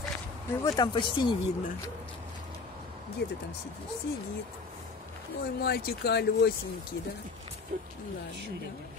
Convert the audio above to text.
Но его там почти не видно. Где ты там сидишь? Сидит. Ой, мальчик алёсенький, да? Ну ладно, давай.